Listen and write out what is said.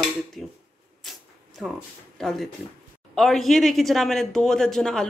देती हूँ, हाँ डाल देती हूँ। और ये देखिए जनाब, मैंने 2 अदद जो ना आलू।